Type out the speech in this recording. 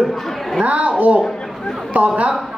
หน้าอก ตอบครับ